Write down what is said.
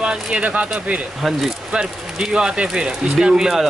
ये दिखाते फिर। हाँ जी। पर ड्यू आते फिर ड्यू में आ।